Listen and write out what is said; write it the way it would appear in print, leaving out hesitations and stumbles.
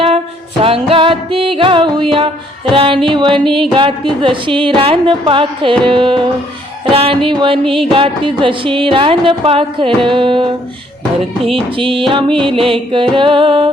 सांगाती गाऊया, राणीवनी गाती जशी रान पाखर, राणीवनी गाती जशी रान पाखर. धरतीची आम्ही लेकर.